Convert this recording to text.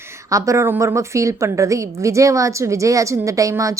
அப்புறம் ரொம்ப ரொம்ப ஃபீல் பண்ணுறது. விஜயாச்சும் இந்த டைமாச்சும்.